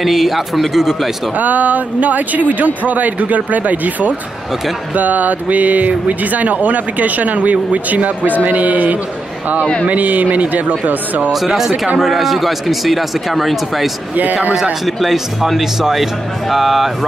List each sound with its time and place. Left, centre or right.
0.0 s speech: centre
1.4 s speech: right
11.3 s speech: centre
14.5 s speech: centre